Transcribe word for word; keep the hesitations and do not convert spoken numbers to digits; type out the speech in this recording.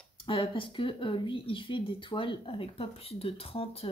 Euh, parce que euh, lui, il fait des toiles avec pas plus de trente.